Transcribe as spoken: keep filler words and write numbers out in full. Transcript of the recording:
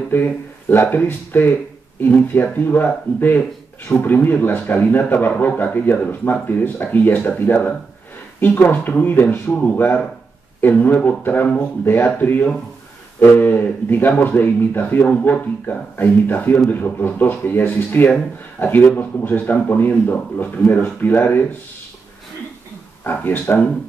La triste iniciativa de suprimir la escalinata barroca, aquella de los mártires, aquí ya está tirada, y construir en su lugar el nuevo tramo de atrio, eh, digamos de imitación gótica, a imitación de los otros dos que ya existían. Aquí vemos cómo se están poniendo los primeros pilares, aquí están.